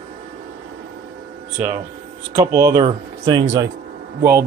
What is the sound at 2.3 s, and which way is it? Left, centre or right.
Speech, centre.